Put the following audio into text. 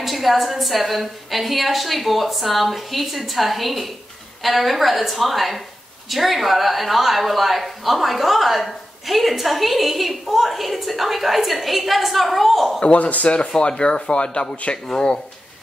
In 2007, and he actually bought some heated tahini. And I remember at the time, Durianrider and I were like, oh my god, heated tahini, he bought heated tahini, oh my god, he's gonna eat that, it's not raw. It wasn't certified, verified, double-checked raw.